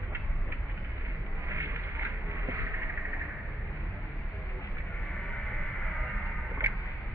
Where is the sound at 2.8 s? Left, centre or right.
Right.